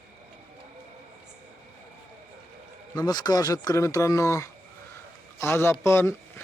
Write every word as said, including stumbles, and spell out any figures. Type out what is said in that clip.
नमस्कार शेतकरी मित्रांनो, आज आपण.